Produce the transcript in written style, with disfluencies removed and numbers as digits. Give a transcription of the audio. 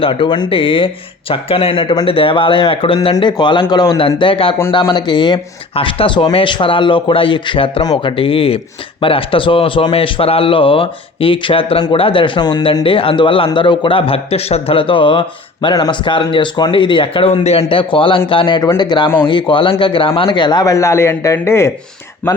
అటువంటి చక్కనైనటువంటి దేవాలయం ఎక్కడుందండి? కోలంకలో ఉంది. అంతేకాకుండా మనకి అష్ట సోమేశ్వరాల్లో కూడా ఈ క్షేత్రం ఒకటి. మరి అష్ట సోమేశ్వరాల్లో ఈ క్షేత్రం కూడా దర్శనం ఉందండి. అందువల్ల అందరూ కూడా భక్తి శ్రద్ధలతో మరి నమస్కారం చేసుకోండి. ఇది ఎక్కడ ఉంది అంటే కోలంక అనేటువంటి గ్రామం. ఈ కోలంక గ్రామానికి ఎలా వెళ్ళాలి అంటే అండి,